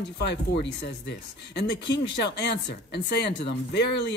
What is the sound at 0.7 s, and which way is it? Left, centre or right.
Speech, left.